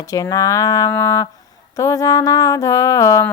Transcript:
नाम तुझा नाव.